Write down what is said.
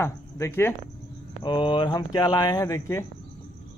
देखिए और हम क्या लाए हैं देखिए।